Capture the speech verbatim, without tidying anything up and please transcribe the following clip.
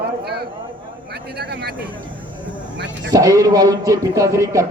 साहिल वाळूंचे पिताश्री.